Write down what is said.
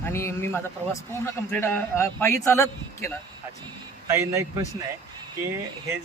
आणि मी माझा प्रवास पूर्ण कंप्लीट पायी चालत केला. अच्छा, ताईंना एक प्रश्न आहे की हे.